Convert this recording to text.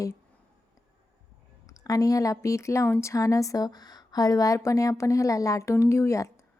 आणि ह्याला पीठ लावून छान असं हळवारपणे आपण ह्याला लाटून घेऊयात.